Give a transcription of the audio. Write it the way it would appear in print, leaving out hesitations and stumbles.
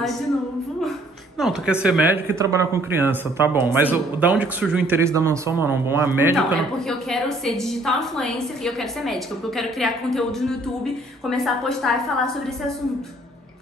De novo. Não, tu quer ser médico e trabalhar com criança, tá bom. Mas da onde que surgiu o interesse da Mansão Maromba? Uma médica? Então, é porque eu quero ser digital influencer e eu quero ser médica, porque eu quero criar conteúdos no YouTube, começar a postar e falar sobre esse assunto.